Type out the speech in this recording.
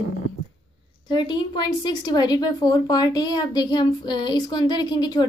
13.6 divided by 4 part A। आप देखें, हम इसको अंदर रखेंगे छोटे।